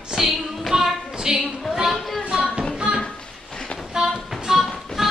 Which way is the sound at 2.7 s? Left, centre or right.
Centre.